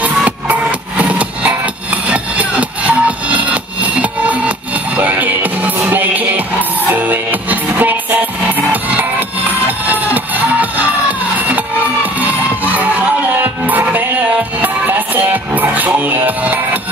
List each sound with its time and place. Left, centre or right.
0.0 s music: right
13.4 s music: right